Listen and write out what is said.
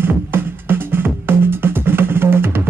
(no speech)